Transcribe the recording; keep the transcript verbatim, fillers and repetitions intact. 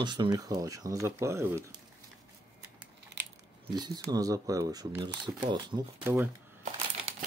Что, Михалыч, она запаивает. Действительно запаивает, чтобы не рассыпалось. Ну-ка, давай.